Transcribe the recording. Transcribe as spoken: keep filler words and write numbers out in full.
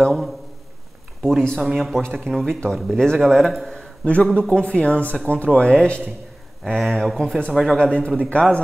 Então, por isso a minha aposta aqui no Vitória, beleza, galera? No jogo do Confiança contra o Oeste, é, o Confiança vai jogar dentro de casa.